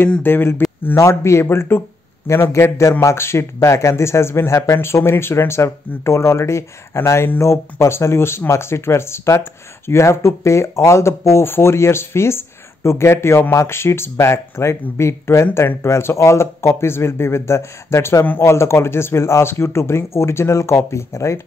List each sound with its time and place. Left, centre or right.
0.2 s speech: left
0.9 s speech: left